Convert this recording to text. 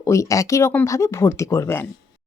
ওই একই রকমভাবে ভর্তি করবেন।